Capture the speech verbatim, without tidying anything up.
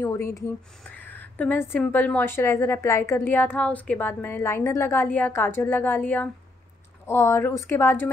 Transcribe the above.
हो रही थी। तो मैं simple moisturiser apply कर लिया था। उसके बाद मैंने लाइनर लगा लिया, काजल लगा लिया और उसके बाद जो मैं।